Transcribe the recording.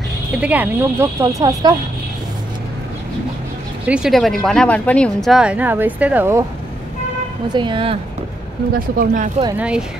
यतिकै हामी नोकझोक चल्छ आजकल, रिस उठ्यो भने भनाभन पनि हुन्छ होइन, अब यस्तै त हो। म चाहिँ यहाँ लुगा सुकाउन आएको होइन।